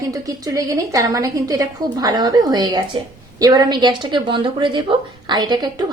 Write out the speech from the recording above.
কিন্তু কিচ্ছু লেগে নেই, তার মানে কিন্তু এটা খুব ভালোভাবে হয়ে গেছে। এবার আমি গ্যাসটাকে বন্ধ করে দেব আর এটাকে একটু